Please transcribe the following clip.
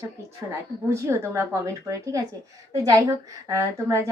কিচ্ছু না, একটু বুঝিও তোমরা কমেন্ট করে, ঠিক আছে? তো যাই হোক, তোমরা।